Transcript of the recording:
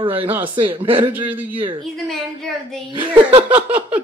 Right, huh? Say it. Manager of the year. He's the manager of the year.